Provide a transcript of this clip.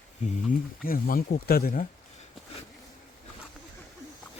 ಮಂಕ್ ಹೋಗ್ತಾ.